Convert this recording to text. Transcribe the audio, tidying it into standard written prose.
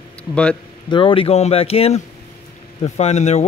But they're already going back in. They're finding their way.